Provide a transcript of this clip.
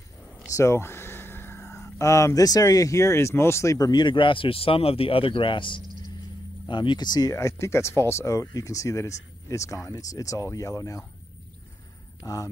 So this area here is mostly Bermuda grass. There's some of the other grass. You can see, I think that's false oat. You can see that it's gone. It's all yellow now.